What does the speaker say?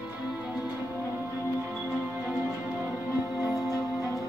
(no speech)